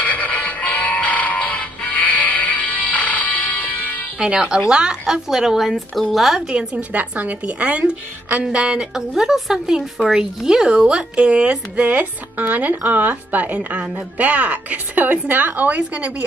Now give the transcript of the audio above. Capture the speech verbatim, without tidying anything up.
I know a lot of little ones love dancing to that song at the end. And then a little something for you is this on and off button on the back. So it's not always gonna be